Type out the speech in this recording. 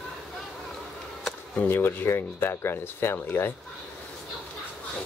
And what you're hearing in the background is Family Guy.